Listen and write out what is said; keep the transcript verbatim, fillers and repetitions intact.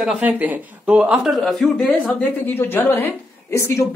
जगह फेंकते हैं। तो after few days हम देखते हैं कि जो जानवर है इसकी जो।